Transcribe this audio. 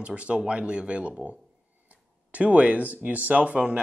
Were still widely available. Toways used cell phone